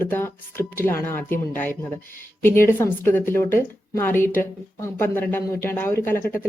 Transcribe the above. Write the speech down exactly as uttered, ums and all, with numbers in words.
സ്ക്രിപ്റ്റിലാണ് ആദ്യം ഉണ്ടായിരുന്നത്. പിന്നീട് സംസ്കൃതത്തിലോട്ട് മാറിയിട്ട് പന്ത്രണ്ടാം നൂറ്റാണ്ട് ആ ഒരു കാലഘട്ടത്തിൽ.